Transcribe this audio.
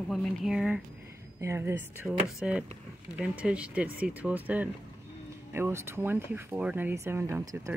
Women here, they have this tool set, vintage Ditzy tool set. It was $24.97 down to